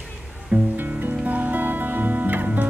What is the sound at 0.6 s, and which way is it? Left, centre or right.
Music, right.